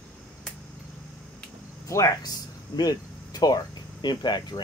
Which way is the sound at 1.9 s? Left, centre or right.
Left.